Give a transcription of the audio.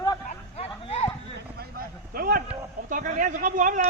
สวยวันผมต่อกลางแดนสุขบวมเลย